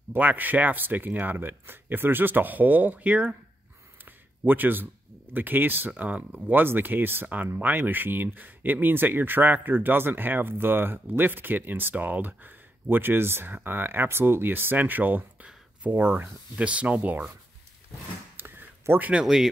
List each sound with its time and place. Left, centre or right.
0.1 s speech: right
4.0 s a sound: right
5.3 s speech: right
16.5 s speech: right
18.3 s a sound: right
19.2 s speech: centre